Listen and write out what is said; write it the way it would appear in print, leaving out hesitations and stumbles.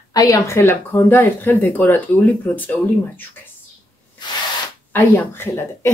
აი ამ ხელა მქონდა ერთხელ დეკორატიული ბროწეული მაჩუქეს. აი ამ ხელა და.